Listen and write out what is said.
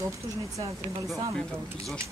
Optužnica, treba li sam onda otići? Zašto?